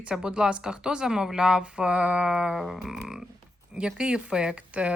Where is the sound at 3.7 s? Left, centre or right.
Centre.